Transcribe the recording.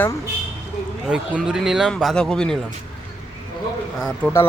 ওই কুন্দুরি নিলাম, বাঁধাকপি নিলাম, আর টোটাল।